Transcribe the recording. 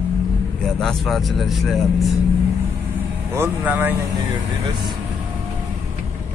Bu yerda asfaltchilar ishlayapti. Bo'ldi, Namanganga yurdik biz.